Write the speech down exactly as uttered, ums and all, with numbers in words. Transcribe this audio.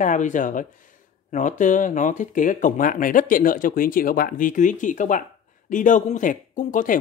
Bây giờ ấy, nó nó thiết kế cái cổng mạng này rất tiện lợi cho quý anh chị các bạn, vì quý anh chị các bạn đi đâu cũng có thể cũng có thể.